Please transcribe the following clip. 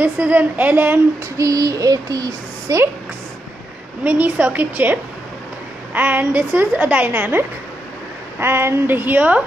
This is an LM386 mini circuit chip, and this is a dynamic, and here